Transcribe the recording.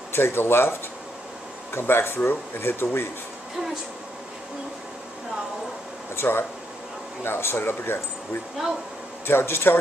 Take the left, come back through, and hit the weave. Come on, weave. No. That's all right. Now set it up again. No. Just tell her.